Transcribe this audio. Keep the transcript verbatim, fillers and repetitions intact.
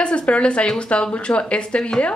Espero les haya gustado mucho este video.